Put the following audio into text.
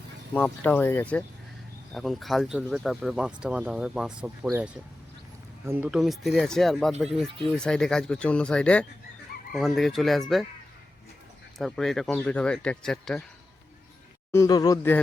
মাপটা হয়ে গেছে, এখন খাল চলবে, তারপরে বাঁশটা বাঁধা হবে। বাঁশ সব পড়ে আছে। এখন দুটো মিস্ত্রি আছে, আর বাদ বাকি মিস্ত্রি ওই সাইডে কাজ করছে, অন্য সাইডে, ওখান থেকে চলে আসবে। তারপরে এটা কমপ্লিট হবে টেক্সচারটা। প্রচণ্ড রোদ দিয়ে।